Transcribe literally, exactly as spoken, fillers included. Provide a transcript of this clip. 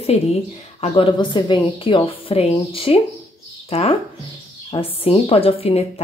Preferir. Agora, você vem aqui, ó, frente, tá? Assim, pode alfinetar.